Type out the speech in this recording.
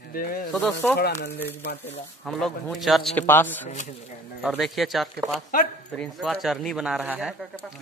तो दोस्तों हम लोग हूँ चर्च के पास और देखिए चर्च के पास प्रिंसवा चरनी बना रहा है।